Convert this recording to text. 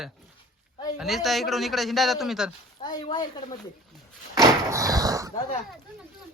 आणि इकडून इकडे हिंडायला तुम्ही तर. वायर कडे मधले दादा.